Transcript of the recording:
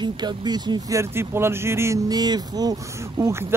Kabyle, une fierté pour l'Algérie, النيف وكذا.